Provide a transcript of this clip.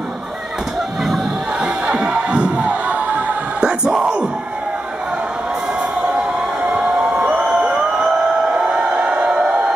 That's all.